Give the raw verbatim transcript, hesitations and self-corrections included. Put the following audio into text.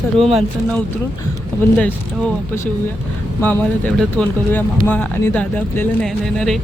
सर्व माणसांना उतरून आपण दर्शनावर वापस येऊया. मामाला तेवढं फोन करूया. मामा आणि दादा आपल्याला न्यायला येणार आहे.